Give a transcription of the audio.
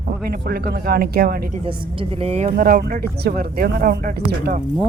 അപ്പോൾ പിന്നെ പുള്ളിക്കൊന്ന് കാണിക്കാൻ വേണ്ടിയിട്ട് ജസ്റ്റ് ഇതിലേ ഒന്ന് റൗണ്ട് അടിച്ചു, വെറുതെ ഒന്ന് റൗണ്ട് അടിച്ചു കേട്ടോ.